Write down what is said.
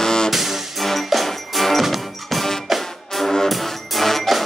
(no speech)